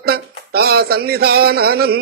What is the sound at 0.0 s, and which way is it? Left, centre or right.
Speech, right.